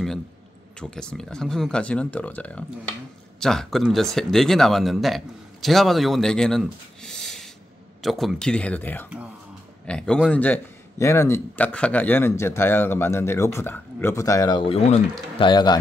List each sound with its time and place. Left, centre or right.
0.7 s a man's voice: centre